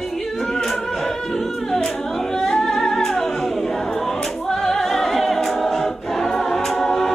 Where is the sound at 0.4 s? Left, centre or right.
Centre.